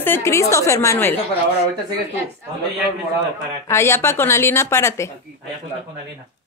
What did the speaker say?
Este es Christopher Manuel. Christopher, ahora, ahorita sigues tú. Ponte ya, Christopher, para que Allá pa' con Alina, párate. Allá ponte con Alina.